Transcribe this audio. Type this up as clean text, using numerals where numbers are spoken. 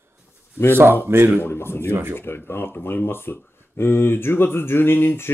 メールさあ、メールおりますので、読んでいきたいなと思います。10月12日。